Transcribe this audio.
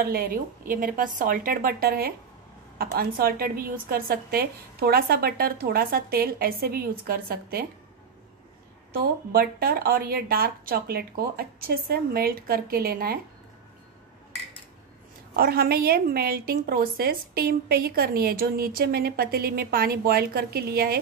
ले रही हूँ। ये मेरे पास सॉल्टेड बटर है, आप अनसॉल्टेड भी यूज़ कर सकते हैं। थोड़ा सा बटर थोड़ा सा तेल ऐसे भी यूज़ कर सकते हैं। तो बटर और ये डार्क चॉकलेट को अच्छे से मेल्ट करके लेना है और हमें ये melting process steam पे ही करनी है। जो नीचे मैंने पतीली में पानी बॉईल करके लिया है।